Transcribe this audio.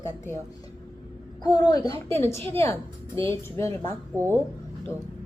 같아요. 코로 이렇게 할 때는 최대한 내 주변을 막고 또.